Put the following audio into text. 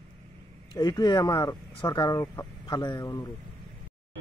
এইটোৱে আমাৰ চৰকাৰৰ ফালে অনুৰোধ।